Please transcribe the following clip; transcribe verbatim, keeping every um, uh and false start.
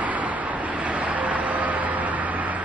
(no speech)